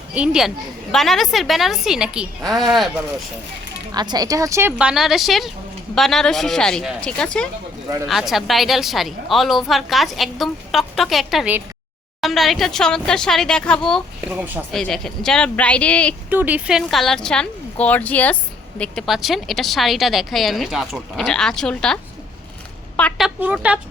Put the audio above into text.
Indian বানারসের Banarasi নাকি? হ্যাঁ, বানারস। আচ্ছা, এটা হচ্ছে বানারসের বানারসি শাড়ি, ঠিক আছে। আচ্ছা, bridal sari, all over কাজ, একদম টকটকে একটা রেড। আমরা আরেকটা চমৎকার শাড়ি দেখাবো। এরকম সস্তা। এই দেখেন, যারা ব্রাইডে একটু ডিফারেন্ট কালার চান, গর্জিয়াস দেখতে পাচ্ছেন। এটা শাড়িটা দেখাই আমি। এটা আঁচলটা। এটা আঁচলটা, পাটটা পুরোটা